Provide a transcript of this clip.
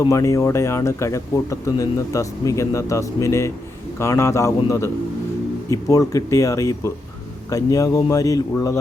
മണിയോടെയാണ് കഴക്കൂട്ടത്ത് നിന്ന് തസ്മിക് എന്ന തസ്മിനെ കാണാതാകുന്നത്. ഇപ്പോൾ കിട്ടിയ അറിയിപ്പ്. കന്യാകുമാരിയിൽ.